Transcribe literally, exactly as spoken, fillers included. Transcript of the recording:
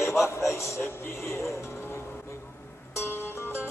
Baja y se pierde.